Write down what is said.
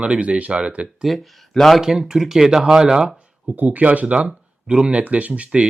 Bize işaret etti. Lakin Türkiye'de hala hukuki açıdan durum netleşmiş değil.